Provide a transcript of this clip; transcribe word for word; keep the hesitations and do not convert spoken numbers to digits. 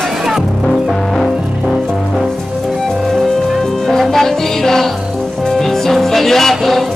Stamattina mi sono svegliato.